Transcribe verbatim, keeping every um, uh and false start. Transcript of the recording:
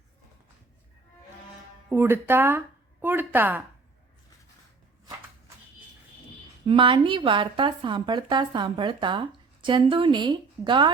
ઉડતા ઉડતા. માની વાર્તા સાંભળતા સાંભળતા ચંદુને ગાઢ.